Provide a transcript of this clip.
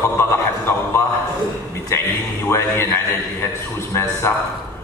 تفضل حفظه الله بتعيينه واليا على جهة سوس ماسة.